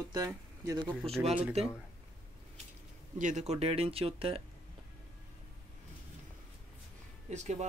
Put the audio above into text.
होता है। ये देखो पुशबाल होते हैं, ये देखो 1.5 इंची होता है। इसके बाद।